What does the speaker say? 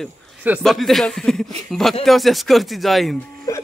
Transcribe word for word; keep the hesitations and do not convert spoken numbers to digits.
ବକ୍ତବ୍ୟ ଶେଷ କରୁଛି। ଜୟ ହିନ୍ଦ।